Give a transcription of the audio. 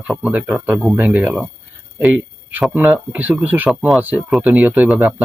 স্বপ্ন দেখতে আপনার ঘুম ভেঙে গেল। এই স্বপ্ন, কিছু কিছু স্বপ্ন আছে প্রতিনিয়ত এইভাবে আপনার।